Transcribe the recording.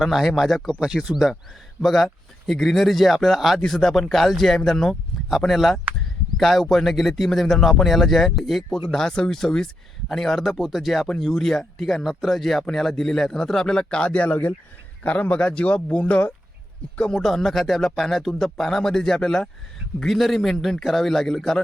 आहे माझ्या कपाशीसुद्धा. बघा, ही ग्रीनरी जे आपल्याला आज दिसत आहे, आपण काल जे आहे मित्रांनो, आपण याला काय उपाययोजना केली ती म्हणजे मित्रांनो, आपण याला जे आहे एक पोतं 10-26-26 आणि अर्ध पोतं जे आपण युरिया, ठीक आहे, नत्र जे आपण याला दिलेलं आहे. तर नत्र आपल्याला का द्यायला लागेल? कारण बघा, जेव्हा बोंड इतकं मोठं अन्न खाते आपल्या पाण्यातून, तर पानामध्ये जे आपल्याला ग्रीनरी मेंटेन करावी लागेल, कारण.